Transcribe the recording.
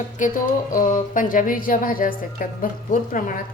शक्यतो पंजाबी ज्या भाज्या असतात त्यात भरपूर प्रमाणात.